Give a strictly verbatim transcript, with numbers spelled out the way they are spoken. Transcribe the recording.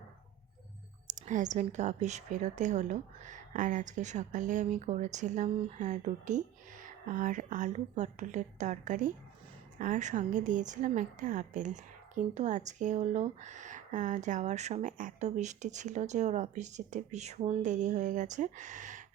হাজব্যান্ডকে অফিস বেরোতে হলো। আর আজকে সকালে আমি করেছিলাম রুটি আর আলু পটলের তরকারি, আর সঙ্গে দিয়েছিলাম একটা আপেল। কিন্তু আজকে হলো যাওয়ার সময় এত বৃষ্টি ছিল যে ওর অফিস যেতে ভীষণ দেরি হয়ে গেছে।